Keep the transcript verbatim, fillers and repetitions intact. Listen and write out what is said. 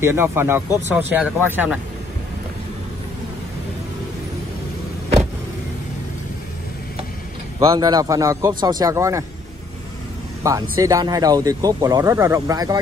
Tiến vào phần cốp sau xe cho các bác xem này. Vâng, đây là phần cốp sau xe các bác này. Bản sedan hai đầu thì cốp của nó rất là rộng rãi các bác.